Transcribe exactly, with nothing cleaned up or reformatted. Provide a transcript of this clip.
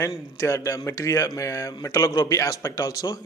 The, the material metallography aspect also.